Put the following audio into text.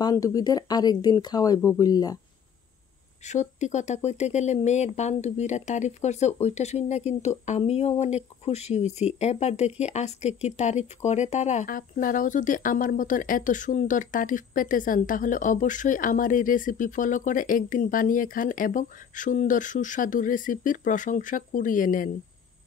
বান্ধবীদের আরেকদিন খাওয়াইবো বললা। সত্যি কথা কইতে গেলে মেয়ের বান্ধবীরা তারিফ করছে ওইটা শুননা কিন্তু আমিও অনেক খুশি হইছি। এবার দেখি আজকে কি তারিফ করে তারা। আপনারাও যদি আমার মতন এত সুন্দর তারিফ পেতে চান তাহলে অবশ্যই আমার এই রেসিপি ফলো করে একদিন বানিয়ে খান এবং সুন্দর সুস্বাদু রেসিপির প্রশংসা কুড়িয়ে নেন।